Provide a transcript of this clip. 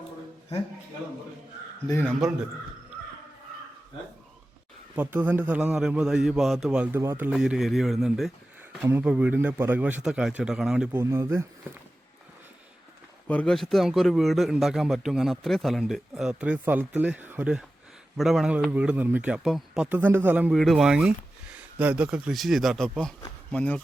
എന്റെ ഈ നമ്പറുണ്ട്. 10 സെൻറ്റ് സ്ഥലം എന്ന് പറയുമ്പോൾ ദാ ഈ ഭാഗത്ത് വലത് ഭാഗത്തുള്ള ഈ ഒരു ഏരിയ വരുന്നുണ്ട്. നമ്മളിപ്പോൾ വീടിന്റെ പിറകുവശത്തെ കാഴ്ച കേട്ടോ കാണാൻ വേണ്ടി പോകുന്നത്. പിറകുവശത്ത് നമുക്കൊരു വീട് ഉണ്ടാക്കാൻ പറ്റും. കാരണം അത്രയും സ്ഥലമുണ്ട്. അത്രയും സ്ഥലത്തിൽ ഒരു ഇവിടെ വേണമെങ്കിൽ ഒരു വീട് നിർമ്മിക്കാം. അപ്പം 10 സെൻറ്റ് സ്ഥലം വീട് വാങ്ങി ഇതൊക്കെ കൃഷി ചെയ്താട്ടോ. അപ്പോൾ മഞ്ഞൾ.